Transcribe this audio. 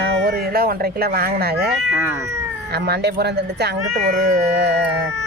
1 kilo 1.5 kilo வாங்கினாங்க. மண்டை பூரா திண்டுச்சு. அங்கிட்டு ஒரு.